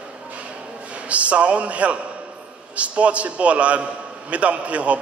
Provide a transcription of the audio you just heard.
Sound health, sports hi bol a midam thei ho.